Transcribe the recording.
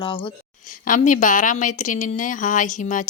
आहोत. आम्ही 12 मैत्रिणींनी हा हिमाचल.